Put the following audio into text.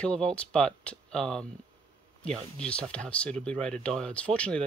kilovolts, but you know, you just have to have suitably rated diodes. Fortunately,